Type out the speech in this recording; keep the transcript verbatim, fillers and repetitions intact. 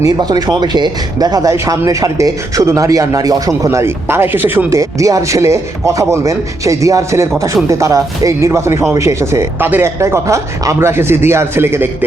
নির্বাচনী সমাবেশে দেখা যায় সামনের সারিতে শুধু নারী আর নারী, অসংখ্য নারী। তারা এসেছে শুনতে জিয়ার ছেলে কথা বলবেন, সেই জিয়ার ছেলের কথা শুনতে তারা এই নির্বাচনী সমাবেশে এসেছে। তাদের একটাই কথা, আমরা এসেছি জিয়ার ছেলেকে দেখতে।